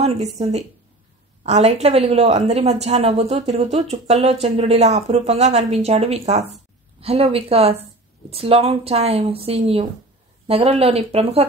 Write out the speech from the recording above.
అనిపిస్తుంది. ఆ లైట్ల వెలుగులో అందరి మధ్య నవ్వుతూ తిరుగుతూ చుక్కల్లో చంద్రుడిలా అపురూపంగా కనిపించాడు Vikas. Hello Vikas, it's long time seen you. నగరంలోని ప్రముఖ